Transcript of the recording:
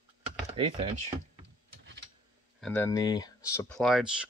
Eighth inch, and then the supplied